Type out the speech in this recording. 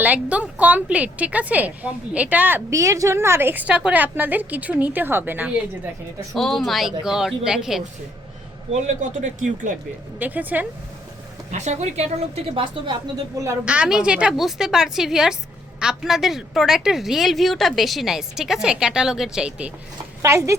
একদম কমপ্লিট, ঠিক আছে? কমপ্লিট। এটা বিয়ের জন্য আর এক্সট্রা করে আপনাদের কিছু নিতে হবে না। এই যে দেখেন, এটা Oh my God, দেখেন। পরলে কতটা কিউট লাগবে। দেখেছেন? আশা করি ক্যাটালগ থেকে বাস্তবে আপনাদের পরলে আরো বেশি ভালো আমি যেটা লাগবে। বুঝতে পারছি ভিউয়ার্স, আপনাদের প্রোডাক্টের রিয়েল ভিউটা বেশি নাইস, ঠিক আছে, ক্যাটালগের চাইতে। প্রাইস।